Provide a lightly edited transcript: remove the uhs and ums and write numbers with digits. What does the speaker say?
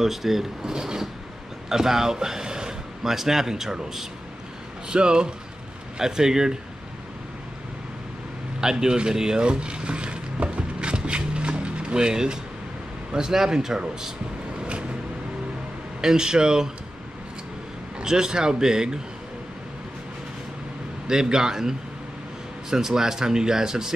Posted about my snapping turtles. So I figured I'd do a video with my snapping turtles and show just how big they've gotten since the last time you guys have seen.